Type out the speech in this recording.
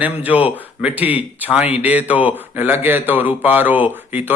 નિમ જો મીઠી છાંઈ ડે તો, ને લગે તો રૂપારો. હી.